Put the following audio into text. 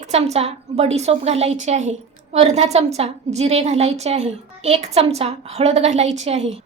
1 चमचा बडीसोप घालायची आहे. अर्धा चमचा जिरे घालायचे आहे. 1 चमचा हळद घालायची आहे.